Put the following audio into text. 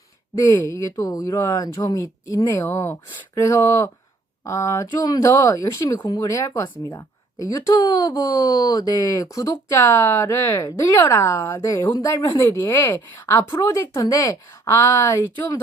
네, 이게 또 이러한 점이 있네요. 그래서 좀 더 열심히 공부를 해야 할 것 같습니다. 네, 유튜브, 네, 구독자를 늘려라. 네, 온달며느리의, 프로젝터인데, 좀